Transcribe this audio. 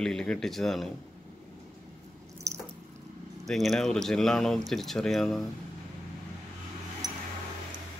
വെളിയിൽ കെട്ടിച്ചതാണ്. ഇതെങ്ങനെ ഒറിജിനലാണോ തിരിച്ചറിയാമെന്ന്.